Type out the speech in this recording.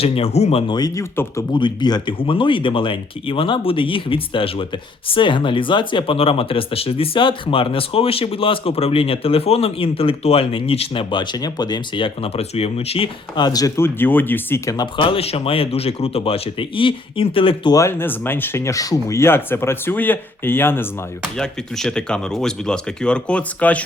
Гуманоїдів, тобто будуть бігати гуманоїди маленькі, і вона буде їх відстежувати. Сигналізація, панорама 360, хмарне сховище, будь ласка, управління телефоном, інтелектуальне нічне бачення. Подивимося, як вона працює вночі, адже тут діодів стільки напхали, що має дуже круто бачити. І інтелектуальне зменшення шуму. Як це працює, я не знаю. Як підключити камеру? Ось, будь ласка, QR-код, скачу.